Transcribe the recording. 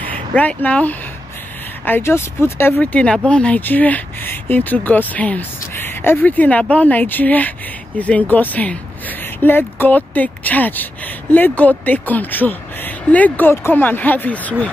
Right now, I just put everything about Nigeria into God's hands. Everything about Nigeria is in God's hands. Let God take charge. Let God take control. Let God come and have his way.